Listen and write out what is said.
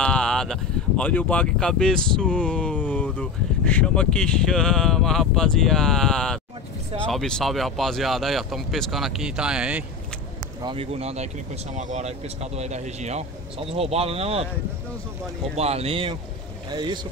Olha o bag cabeçudo. Chama que chama, rapaziada. Salve, salve, rapaziada. Aí, ó, estamos pescando aqui em Itanhaém, hein? Meu amigo Nando aí que nós conhecemos agora, aí, pescador aí da região. Só nos roubaram, né, mano? É, robalinho. É isso.